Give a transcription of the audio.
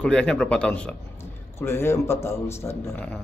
Kuliahnya berapa tahun, Ustaz? Kuliahnya 4 tahun standar.